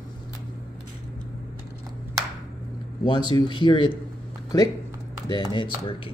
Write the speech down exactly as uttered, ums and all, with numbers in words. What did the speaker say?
Once you hear it click, then it's working.